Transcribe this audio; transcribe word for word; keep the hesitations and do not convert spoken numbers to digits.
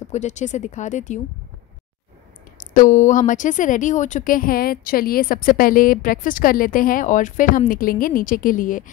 सब कुछ अच्छे से दिखा देती हूँ। तो हम अच्छे से रेडी हो चुके हैं। चलिए सबसे पहले ब्रेकफास्ट कर लेते हैं और फिर हम निकलेंगे नीचे के लिए।